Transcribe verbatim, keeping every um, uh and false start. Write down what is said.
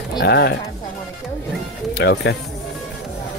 All right. Times I want to kill you. Okay.